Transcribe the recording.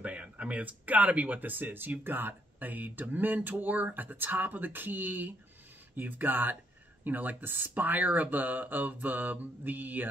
I mean, it's got to be what this is. You've got a Dementor at the top of the key. You've got, you know, like the spire of the